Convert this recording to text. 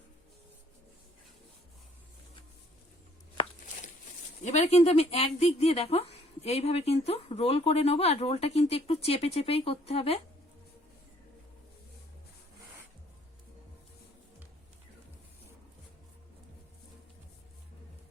এবারে কিন্তু আমি একদিক দিয়ে দেখো এইভাবে কিন্তু রোল করে নেবো, আর রোলটা কিন্তু একটু চেপে চেপেই করতে হবে।